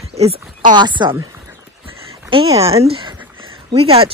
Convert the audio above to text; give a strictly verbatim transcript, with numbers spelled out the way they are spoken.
Is awesome. And we got